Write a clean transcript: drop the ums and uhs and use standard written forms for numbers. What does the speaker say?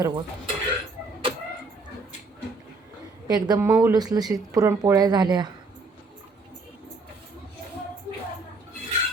सर्व. एकदम मऊ लुसलुशीत पुरणपोळ्या झाल्या.